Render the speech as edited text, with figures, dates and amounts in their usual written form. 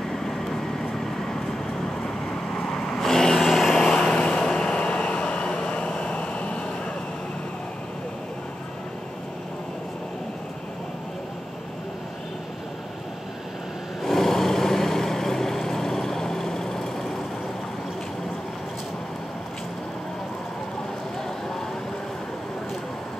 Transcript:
(no speech)